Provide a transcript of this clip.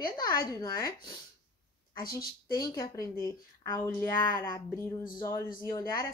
Propriedade, não é? A gente tem que aprender a olhar, a abrir os olhos e olhar.